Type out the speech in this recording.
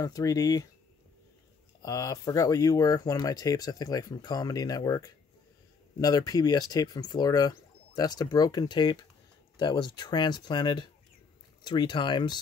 3D. Forgot What You Were, one of my tapes, I think like from Comedy Network. Another PBS tape from Florida. That's the broken tape that was transplanted 3 times.